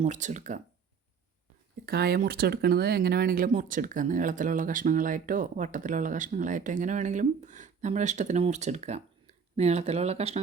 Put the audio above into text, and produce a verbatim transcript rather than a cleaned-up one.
മുറിച്ചെടുക്കാം. കായ മുറിച്ചെടുക്കണത് എങ്ങനെ വേണമെങ്കിലും മുറിച്ചെടുക്കാം. നീളത്തിലുള്ള കഷ്ണങ്ങളായിട്ടോ വട്ടത്തിലുള്ള കഷ്ണങ്ങളായിട്ടോ എങ്ങനെ വേണമെങ്കിലും നമ്മുടെ ഇഷ്ടത്തിന് മുറിച്ചെടുക്കാം. നീളത്തിലുള്ള കഷ്ണങ്ങൾ.